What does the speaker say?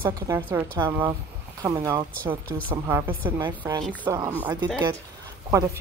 Second or third time of coming out to do some harvesting, my friends. I did get quite a few.